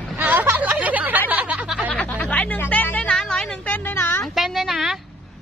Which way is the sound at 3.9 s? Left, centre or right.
Left.